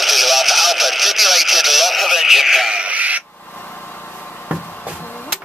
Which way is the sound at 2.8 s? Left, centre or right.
Right.